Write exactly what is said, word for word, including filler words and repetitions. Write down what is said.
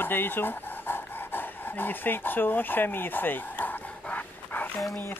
Diesel? Are your feet sore? Show me your feet. Show me your